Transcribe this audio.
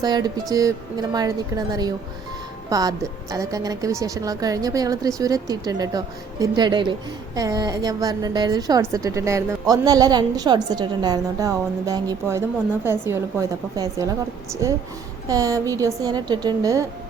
അടുപ്പിച്ച് ഇങ്ങനെ മഴ നിൽക്കണമെന്നറിയോ. അപ്പോൾ അതൊക്കെ അങ്ങനെയൊക്കെ വിശേഷങ്ങളൊക്കെ കഴിഞ്ഞപ്പോൾ ഞങ്ങൾ തൃശ്ശൂർ എത്തിയിട്ടുണ്ട് കേട്ടോ. ഇതിന്റെ ഇടയിൽ ഞാൻ പറഞ്ഞിട്ടുണ്ടായിരുന്നു ഷോർട്സ് ഇട്ടിട്ടുണ്ടായിരുന്നു. ഒന്നല്ല രണ്ട് ഷോർട്സ് ഇട്ടിട്ടുണ്ടായിരുന്നു കേട്ടോ. ഒന്ന് ബാങ്കിൽ പോയതും ഒന്ന് ഫാസിയോയിൽ പോയതും. അപ്പോൾ ഫാസിയോയിലെ കുറച്ച് വീഡിയോസ് ഞാൻ ഇട്ടിട്ടുണ്ട്.